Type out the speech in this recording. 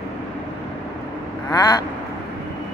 Đó.